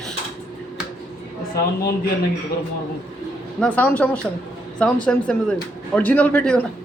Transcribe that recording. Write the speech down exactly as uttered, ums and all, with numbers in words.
Sound মন দিয়ে না কিন্তু মরবো। না, সাউন্ড সমস্যা নেই, sound same same যাবে, অরিজিনাল ভিডিও না।